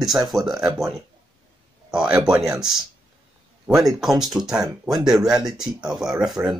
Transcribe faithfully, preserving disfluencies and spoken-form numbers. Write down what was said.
Decide for the Ebonyi or Ebonyians. When it comes to time, when the reality of a referendum.